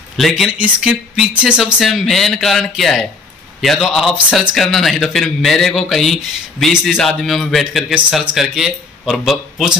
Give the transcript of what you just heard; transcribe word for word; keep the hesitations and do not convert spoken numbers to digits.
लेकिन इसके पीछे सबसे मेन कारण क्या है, या तो आप सर्च करना, नहीं तो फिर मेरे को कहीं बीस तीस आदमियों में बैठ करके सर्च करके और पूछना।